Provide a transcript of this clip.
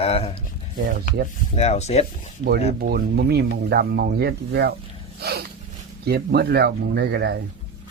แล้วเสร็จ แล้วเสร็จ บริบูรณ์บ่มีหม่องดำหม่องเฮ็ดอีกแล้ว เก็บหมดแล้วหม่องใดก็ได้